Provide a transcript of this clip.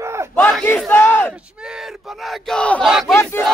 पाकिस्तान। कश्मीर बनेगा पाकिस्तान।